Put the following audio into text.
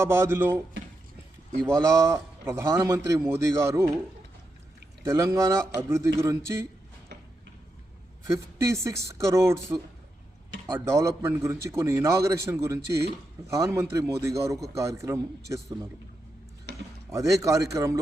హైదరాబాద్లో ఇవాళ ప్రధానమంత్రి మోదీ గారు తెలంగాణ అభివృద్ధి గురించి 56 కరోడ్స్ ఆ డెవలప్మెంట్ గురించి కొన్ని ఇనాగ్రేషన్ గురించి ప్రధానమంత్రి మోదీ గారు ఒక కార్యక్రమం చేస్తున్నారు. అదే కార్యక్రమంలో.